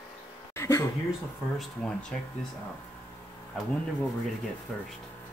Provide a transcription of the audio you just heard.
So here's the first one. Check this out. I wonder what we're gonna get first.